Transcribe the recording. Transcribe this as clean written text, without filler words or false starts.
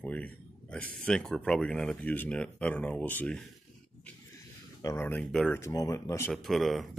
I think we're probably going to end up using it. I don't know. We'll see. I don't have anything better at the moment unless I put a